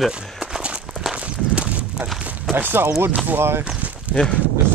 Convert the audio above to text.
I saw wood fly. Yeah.